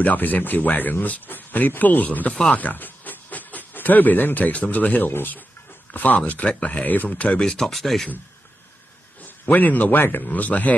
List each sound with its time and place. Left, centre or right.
0.0 s speech: left
7.6 s speech: centre
9.2 s a man's voice: left
10.2 s speech: left